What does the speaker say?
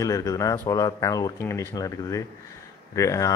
இருக்குதுன்னா solar panel working கண்டிஷனில் இருக்குது.